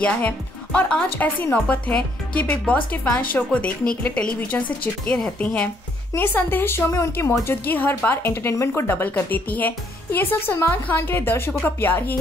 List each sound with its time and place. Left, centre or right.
0.0 s speech: centre
1.1 s speech: left
6.1 s speech: left
7.6 s speech: left